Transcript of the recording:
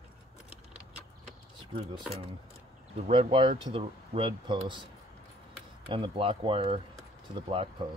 Screw this in. The red wire to the red post and the black wire to the black post.